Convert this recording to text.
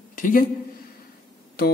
ठीक है। तो।